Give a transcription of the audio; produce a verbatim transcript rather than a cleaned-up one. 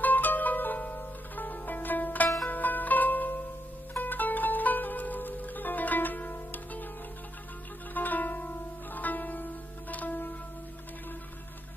(no speech)